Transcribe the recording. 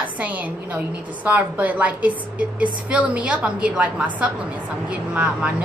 Saying, you know, you need to starve, but like it's filling me up. I'm getting like my supplements. I'm getting my.